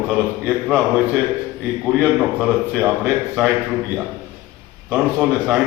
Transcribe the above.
ખર્ચ એક્સ્ટ્રા હોય છે. એ કુરિયરનો ખર્ચ છે આપણે 60 રૂપિયા. 360.